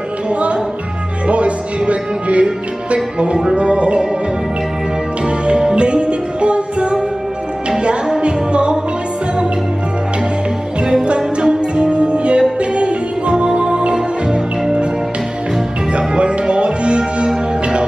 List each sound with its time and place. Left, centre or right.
0.3 s music: right
5.8 s music: right
8.2 s music: right
11.1 s music: right
16.1 s music: right